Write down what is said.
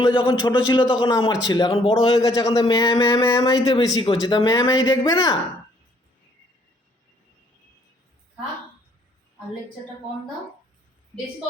যখন ছোট ছিল তখন আমার ছিল, এখন বড় হয়ে গেছে, এখন তো ম্যা ম্যা ম্যা ম্যাই তো বেশি করছে, তা ম্যা ম্যাই দেখবে না? থাক, আর লেকচারটা কম দাও, বেশি।